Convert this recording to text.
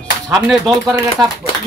সামনে দল করার একটা।